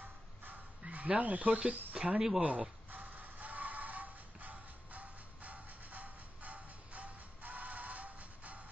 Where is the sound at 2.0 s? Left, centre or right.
Right.